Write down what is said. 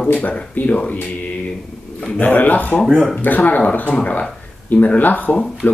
Preocupe, respiro y me relajo. Déjame acabar, déjame acabar. Y me relajo, lo